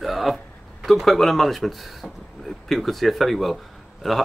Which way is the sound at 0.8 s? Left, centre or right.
Centre.